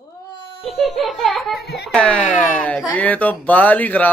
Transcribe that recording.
ये तो बाल ही खराब।